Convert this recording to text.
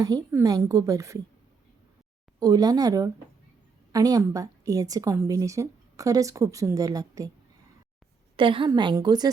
आहे मँगो बर्फी. ओला नारळ आणि आंबा याचे कॉम्बिनेशन खरंच खूप सुंदर लागते. तर हा मँगोचा.